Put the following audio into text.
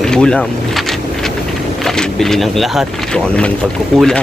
Ulam, pambili ng lahat, kung ano man pagkukulang.